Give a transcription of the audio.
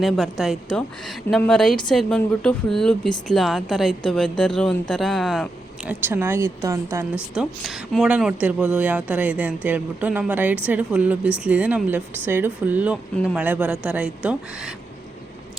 ಬರ್ತಾ ಇತ್ತು. ನಮ್ಮ ರೈಟ್ ಸೈಡ್ ಬಂದ್ಬಿಟ್ಟು ಫುಲ್ಲು ಬಿಸಿಲು, ಆ ಥರ ಇತ್ತು ವೆದರು. ಒಂಥರ ಚೆನ್ನಾಗಿತ್ತು ಅಂತ ಅನ್ನಿಸ್ತು. ಮೋಡ ನೋಡ್ತಿರ್ಬೋದು ಯಾವ ಥರ ಇದೆ ಅಂತ ಹೇಳ್ಬಿಟ್ಟು. ನಮ್ಮ right side full ಬಿಸಿಲಿದೆ, ನಮ್ಮ left side full ಮಳೆ ಬರೋ ಥರ ಇತ್ತು.